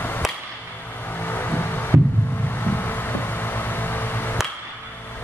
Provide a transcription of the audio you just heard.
(no speech)